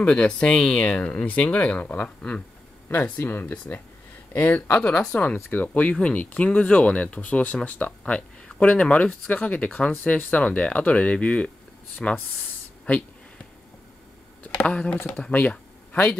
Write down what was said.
部で1000円、2000円ぐらいなのかな。うん。まあ安いもんですね。あとラストなんですけど、こういう風にキングジョーをね、塗装しました。はい。これね、丸2日かけて完成したので、後でレビューします。はい。あー、倒れちゃった。まあいいや。はい。